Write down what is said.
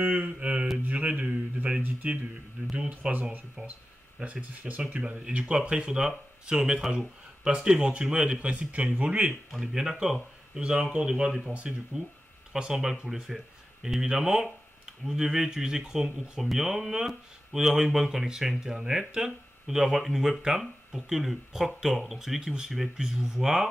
Durée de validité de 2 ou 3 ans, je pense, la certification Kubernetes. Et du coup, après, il faudra se remettre à jour. Parce qu'éventuellement, il y a des principes qui ont évolué. On est bien d'accord. Et vous allez encore devoir dépenser, du coup, 300 balles pour le faire. Et évidemment, vous devez utiliser Chrome ou Chromium. Vous devez avoir une bonne connexion Internet. Vous devez avoir une webcam pour que le proctor, donc celui qui vous suivait, puisse vous voir.